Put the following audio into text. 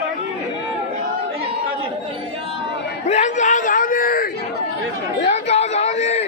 Priyanka Gandhi, Priyanka Gandhi.